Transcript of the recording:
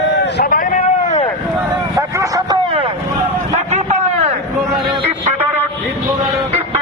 সবাই মিলে একই সাথে একই তালে ঈদ মোবারক, ঈদ।